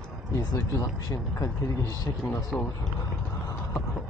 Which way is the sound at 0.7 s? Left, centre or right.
Left.